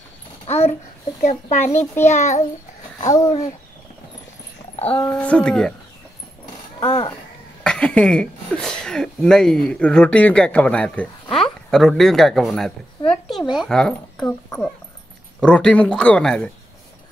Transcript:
और पानी पिया और सुत गया। नहीं, रोटी में क्या क्या बनाए थे? आ? रोटी में क्या क्या बनाए थे? रोटी में? हाँ। कोको। रोटी में कोको बनाए थे?